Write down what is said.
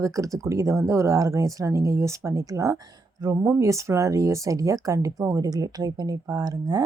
வைக்கிறதுக்கு கூட இதை வந்து ஒரு ஆர்கனைசராக நீங்கள் யூஸ் பண்ணிக்கலாம். ரொம்பவும் யூஸ்ஃபுல்லான ரீயூஸ் ஐடியா. கண்டிப்பாக உங்கள் வீடுகளில் ட்ரை பண்ணி பாருங்கள்.